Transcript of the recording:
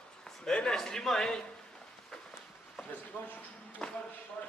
E, Neslima, e. Neslima, şu.